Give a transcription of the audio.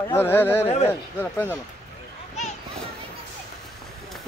Dale, dale, dale, dale, dale, préndalo.